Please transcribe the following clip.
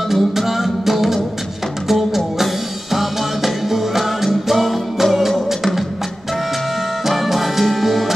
Alumbrando como es. Vamos a un Congo. Vamos a.